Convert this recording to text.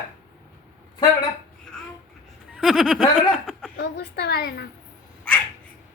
হ্যাঁ বেটা, হ্যাঁ বেটা। ও বুঝতে পারে না।